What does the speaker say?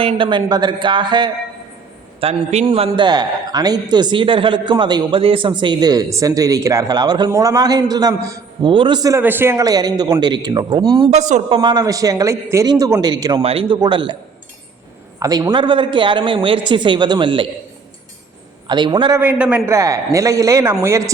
வேண்டும் என்பதற்காக தன் பின் வந்த அனைத்து சீடர்களுக்கும் அதை உபதேசம் செய்து சென்றிருக்கிறார்கள். அவர்கள் மூலமாக இன்று நாம் ஒரு சில விஷயங்களை அறிந்து கொண்டிருக்கின்றோம். ரொம்ப சொற்பமான விஷயங்களை தெரிந்து கொண்டிருக்கிறோம், அறிந்து கூட இல்லை. அதை உணர்வதற்கு யாருமே முயற்சி செய்வதும் இல்லை. அதை உணர வேண்டும் என்ற நிலையிலே நாம் முயற்சி.